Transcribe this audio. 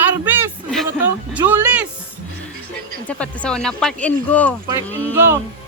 Arbis, di ba to? Julis. Unsa pa to sa una, Park and Go. Park and Go.